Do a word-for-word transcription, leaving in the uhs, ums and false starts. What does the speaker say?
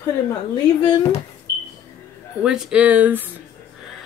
Put in my leave-in, which is